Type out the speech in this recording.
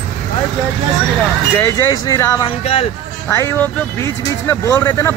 जय जय श्री राम। जय जय श्री राम अंकल। भाई वो तो बीच बीच में बोल रहे थे ना।